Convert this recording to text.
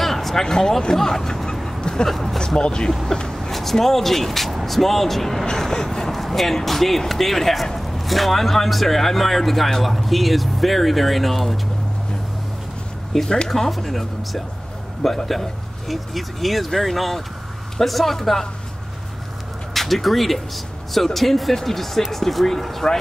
Ask. I call up God. Small g. Small g. Small g. And David Hack. No, I'm sorry. I admired the guy a lot. He is very, very knowledgeable. He's very confident of himself, but he is very knowledgeable. Let's talk about degree days. So 1050 to 6 degree days, right?